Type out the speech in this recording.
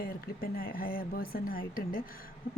Hair clip തന്നെ, hair boss തന്നെ ആയിട്ടുണ്ട്. അപ്പോൾ